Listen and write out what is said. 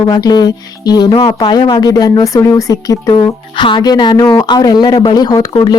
ಏನೋ ಅಪಾಯವಾಗಿದೆ ಅನ್ನೋ ಸುಳಿವು ಸಿಕ್ಕಿತ್ತು. ಹಾಗೆ ನಾನು ಅವರೆಲ್ಲರ ಬಳಿ ಹೋದ ಕೂಡಲೇ.